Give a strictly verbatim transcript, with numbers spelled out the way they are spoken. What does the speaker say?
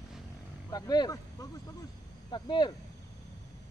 Takbir. Bagus, bagus. Takbir.